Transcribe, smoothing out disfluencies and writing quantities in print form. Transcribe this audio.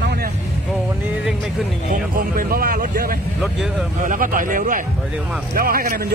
น้องเนี่ย ก็วันนี้เร่งไม่ขึ้นจริงๆ คงเป็นเพราะว่ารถเยอะไหม รถเยอะ แล้วก็ต่อยเร็วด้วย ต่อยเร็วมาก แล้วให้คะแนนเป็น